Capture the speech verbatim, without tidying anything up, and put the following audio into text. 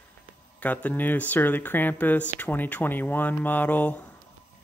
Got the new Surly Krampus twenty twenty-one model.